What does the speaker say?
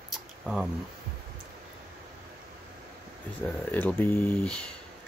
It'll be.